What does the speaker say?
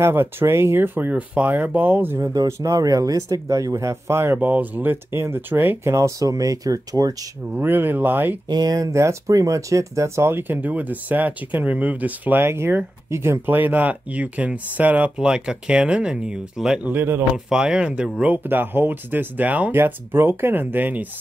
Have a tray here for your fireballs, even though it's not realistic that you would have fireballs lit in the tray. You can also make your torch really light, and that's pretty much it. That's all you can do with the set. You can remove this flag here. You can play that. You can set up like a cannon and you lit it on fire, and the rope that holds this down gets broken, and then you